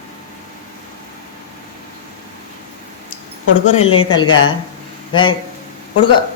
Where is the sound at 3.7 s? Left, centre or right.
Centre.